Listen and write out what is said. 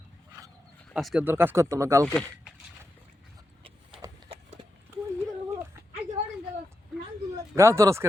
আজকে তোর কাজ করতাম না, কালকে। গাছ ধরস।